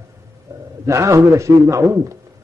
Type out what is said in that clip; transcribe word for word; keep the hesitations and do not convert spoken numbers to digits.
دعاهم إلى الشيء المعروف.